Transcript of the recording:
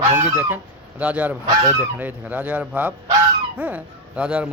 ভঙ্গি দেখেন, রাজার ভাব, এই দেখেন, এই দেখেন রাজার ভাব, হ্যাঁ, রাজার।